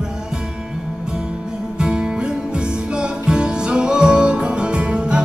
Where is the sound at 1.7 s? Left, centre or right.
Centre.